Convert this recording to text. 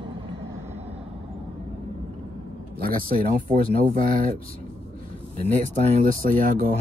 Like I say, don't force no vibes. The next thing, let's say y'all go